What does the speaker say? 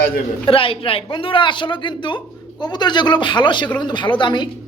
Right right বন্ধুরা, আসলে কিন্তু কবুতর যেগুলো ভালো সেগুলো কিন্তু ভালো দামি।